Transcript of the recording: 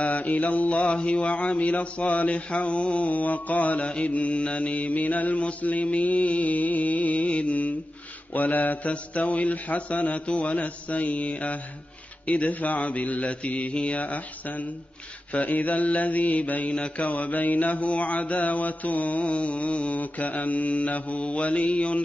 إلى الله وعمل صالحا وقال إنني من المسلمين. ولا تستوي الحسنة ولا السيئة، ادفع بالتي هي أحسن فإذا الذي بينك وبينه عداوة كأنه ولي.